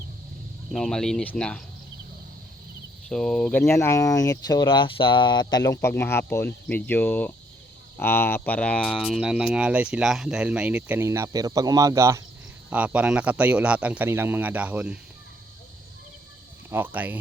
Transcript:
No, malinis na. So ganyan ang hitsura sa talong pag mahapon. Medyo parang nanangalay sila dahil mainit kanina. Pero pag umaga, parang nakatayo lahat ang kanilang mga dahon. Okay.